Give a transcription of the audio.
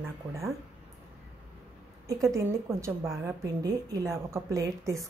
కూడా. ఇక దీన్ని కొంచెం బాగా పిండి ఇలా ఒక ప్లేట్ తీసుకు.